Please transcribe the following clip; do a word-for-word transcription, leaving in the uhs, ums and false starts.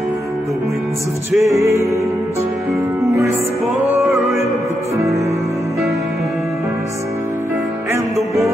The winds of change whisper in the trees, and the